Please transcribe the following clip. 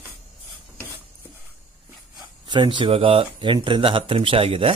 Friends, ಇವಾಗ 8ರಿಂದ 10 ನಿಮಿಷ ಆಗಿದೆ.